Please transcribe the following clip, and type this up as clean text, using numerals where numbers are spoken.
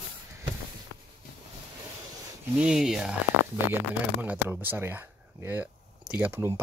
Ini ya bagian tengah emang nggak terlalu besar ya. Dia 3 penumpang.